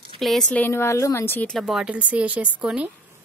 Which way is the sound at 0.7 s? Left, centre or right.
Left.